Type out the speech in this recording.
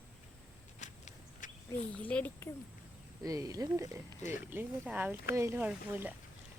വെയിലടിക്കുന്നു. വെയിലുണ്ട്. വെയിൽ രാവിലത്തെ വെയിൽ കുഴപ്പമില്ല.